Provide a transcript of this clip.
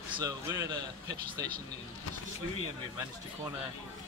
So we're at a petrol station in Hluhluwe and we've managed to corner